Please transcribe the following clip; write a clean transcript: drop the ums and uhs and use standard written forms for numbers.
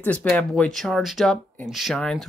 Get this bad boy charged up and shine through.